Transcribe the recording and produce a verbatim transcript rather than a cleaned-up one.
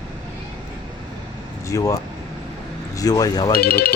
ಜೀವ ಜೀವ ಯಾವಾಗಿರುತ್ತೋ.